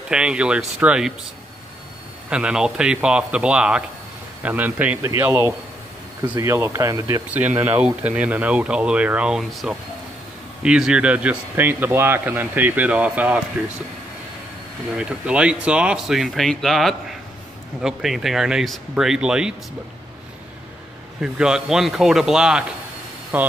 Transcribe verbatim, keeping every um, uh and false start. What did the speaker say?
Rectangular stripes, and then I'll tape off the black and then paint the yellow, because the yellow kind of dips in and out and in and out all the way around, so easier to just paint the black and then tape it off after. So, and then we took the lights off so you can paint that without painting our nice bright lights. But we've got one coat of black.